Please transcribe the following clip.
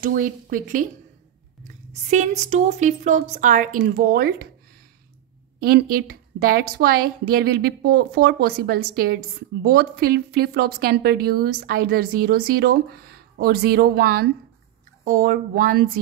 Do it quickly. Since two flip-flops are involved in it, that's why there will be four possible states. Both flip-flops can produce either 0 0 or 0 1 or 1 0.